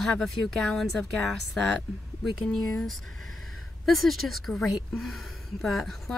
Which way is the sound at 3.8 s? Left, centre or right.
Centre.